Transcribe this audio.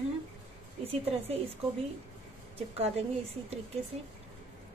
इसी तरह से इसको भी चिपका देंगे इसी तरीके से।